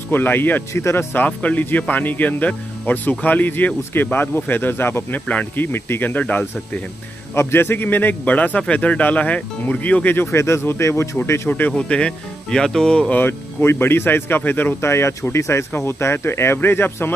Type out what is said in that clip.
उसको लाइए, अच्छी तरह साफ कर लीजिए पानी के अंदर और सुखा लीजिए। उसके बाद वो फेदर्स आप अपने प्लांट की मिट्टी के अंदर डाल सकते हैं। अब जैसे कि मैंने एक बड़ा सा फेदर डाला है, मुर्गियों के जो फेदर्स होते हैं वो छोटे छोटे होते हैं, या तो कोई बड़ी साइज़ का फेदर होता है या छोटी साइज़ का होता है। तो एवरेज आप समझ